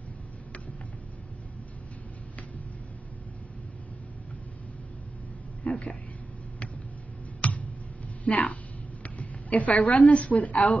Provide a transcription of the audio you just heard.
Okay. Now, if I run this without